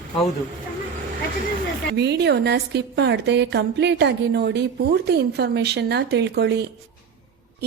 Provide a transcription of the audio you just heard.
ಹೌದು. ವಿಡಿಯೋನ ಸ್ಕಿಪ್ ಮಾಡದೆ ಕಂಪ್ಲೀಟ್ ಆಗಿ ನೋಡಿ, ಪೂರ್ತಿ ಇನ್ಫಾರ್ಮೇಷನ್ನ ತಿಳ್ಕೊಳ್ಳಿ.